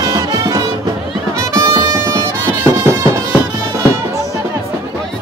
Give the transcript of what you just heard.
(no speech)